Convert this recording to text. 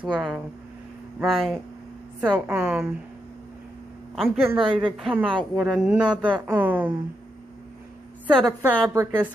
Well, right? So I'm getting ready to come out with another set of fabric as